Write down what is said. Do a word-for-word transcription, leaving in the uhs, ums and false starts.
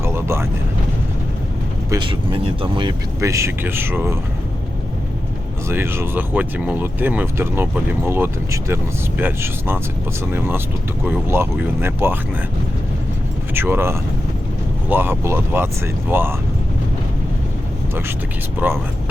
Похолодання. Пишуть мені там мої підписчики, що заїжджав, заходь і молоти. Ми в Тернополі молотим чотирнадцять, п'ять, шістнадцять. Пацани, у нас тут такою влагою не пахне. Вчора влага була двадцять два. Так що такі справи.